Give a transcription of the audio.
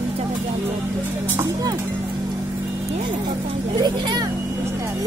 ठीक है।